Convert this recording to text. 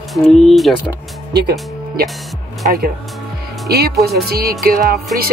Y ya está. Ya quedó, ya, ahí quedó. Y pues así queda Freezer.